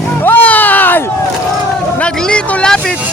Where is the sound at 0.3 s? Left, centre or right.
Left.